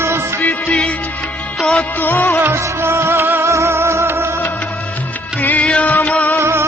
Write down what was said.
স্মৃতি, কত আশা, এ আমার।